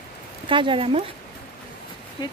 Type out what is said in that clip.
कहाँ जा रहे हैं?